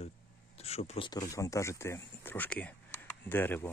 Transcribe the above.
Щоб просто розвантажити трошки дерево.